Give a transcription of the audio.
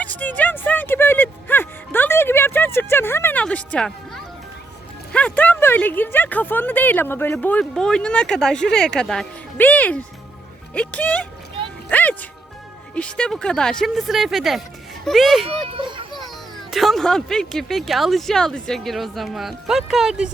Üç diyeceğim, sanki böyle dalıyor gibi yapacaksın, çıkacaksın, hemen alışacaksın. Tam böyle gireceksin, kafanı değil ama böyle boynuna kadar, şuraya kadar. Bir, iki, üç. İşte bu kadar. Şimdi sıra Efe'de. Bir. Tamam, peki, alışa alışa gir o zaman. Bak kardeşim.